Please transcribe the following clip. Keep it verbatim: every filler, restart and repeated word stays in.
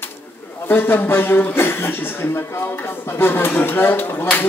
В этом бою техническим нокаутом победу одержал Владимир.